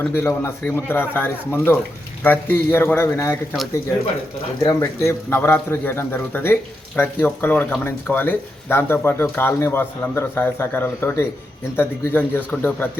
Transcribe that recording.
Below ఉన్న శ్రీముద్ర శారీస్ ముందు ప్రతి ఇయర్ కూడా వినాయక చవితి విగ్రహం పెట్టి నవరాత్రులు చేయడం జరుగుతుంది. ప్రతి ఒక్కరు కూడా గమనించుకోవాలి. దాంతోపాటు కాలనీ వాసులందరూ సహాయ సహకారాలతోటి ఇంత దిగ్విజయం చేసుకుంటూ ప్రతి